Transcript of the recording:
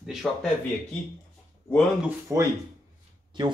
Deixa eu até ver aqui quando foi que eu